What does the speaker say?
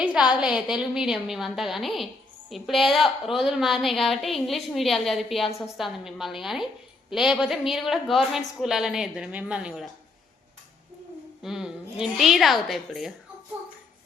English రాదులే, Telugu medium మేమంతా. కానీ ఇప్పుడు ఏదో రోజులు మారినాయి కాబట్టి ఇంగ్లీష్ మీడియాలు చదివించాల్సి వస్తుంది మిమ్మల్ని. కానీ లేకపోతే మీరు కూడా గవర్నమెంట్ స్కూళ్ళలోనే ఇద్దరు మిమ్మల్ని కూడా. నేను టీ తాగుతా ఇప్పుడు ఇక.